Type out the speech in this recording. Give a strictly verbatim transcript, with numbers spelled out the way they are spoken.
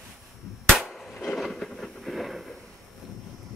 (no speech)